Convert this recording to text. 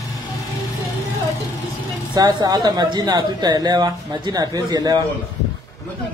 Sasa hata majina hatutaelewa, majina hatuwezi elewa.